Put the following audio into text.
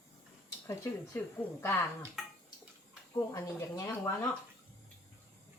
เขาชื่อกุ้งกลางอะ กุ้งอันนี้อย่างแง่หัวเนาะ